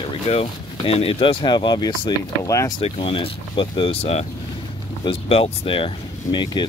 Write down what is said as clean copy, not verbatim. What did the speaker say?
There we go. And it does have obviously elastic on it, but those belts there make it